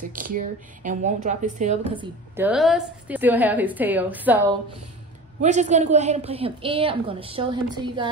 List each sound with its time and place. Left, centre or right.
0.1 s a woman's voice: right
2.3 s a woman's voice: centre
5.4 s a woman's voice: right